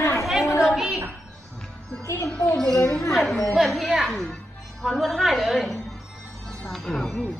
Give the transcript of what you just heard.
แห้งกว่าเดิมอีก เมื่อกี้ยังปูดอยู่เลยไม่หายเลย เหมือนพี่อ่ะ พอนวดให้เลย ตาขาวหู